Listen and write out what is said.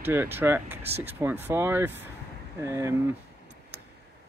Dirt track 6.5.